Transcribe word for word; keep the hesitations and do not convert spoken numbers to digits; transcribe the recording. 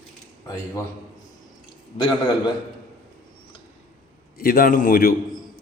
അയ്യോ, ഇത് കണ്ട കൽബേ, ഇതാണ് മുരു.